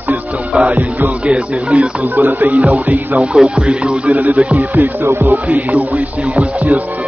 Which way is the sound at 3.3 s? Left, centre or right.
Centre.